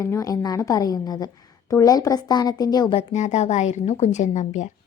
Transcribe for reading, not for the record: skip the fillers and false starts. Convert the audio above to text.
എന്നാണ് പറയുന്നത്. തുള്ളൽ പ്രസ്ഥാനത്തിന്റെ ഉപജ്ഞാതാവായിരുന്നു കുഞ്ചൻ നമ്പ്യാർ.